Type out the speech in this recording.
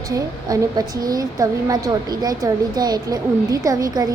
છે અને પછી એ તવીમાં ચોંટી જાય, ચડી જાય એટલે ઊંધી તવી કરી.